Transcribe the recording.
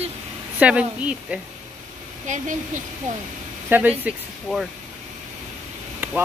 7 feet. 764. 764.